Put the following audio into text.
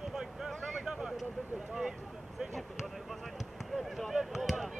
Dawaj, dawaj!